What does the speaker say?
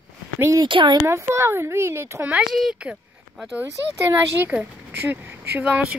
Mais il est carrément fort, lui, il est trop magique. Ah, toi aussi, t'es magique. Tu vas en